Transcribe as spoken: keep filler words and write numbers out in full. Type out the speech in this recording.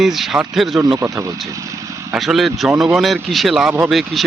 নিজ স্বার্থের জন্য কথা বলছে। আসলে জনগণের কিসে লাভ হবে, কিসে।